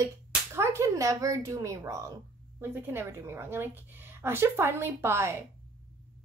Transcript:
Like, KARD can never do me wrong. Like, they can never do me wrong. And like, I should finally buy.